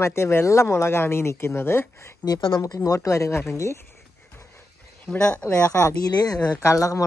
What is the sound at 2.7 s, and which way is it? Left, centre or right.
Speech, left.